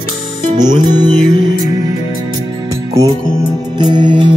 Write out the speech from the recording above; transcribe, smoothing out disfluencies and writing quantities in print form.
Buồn như cuộc tình.